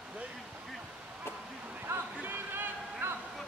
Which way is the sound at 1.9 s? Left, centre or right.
Right.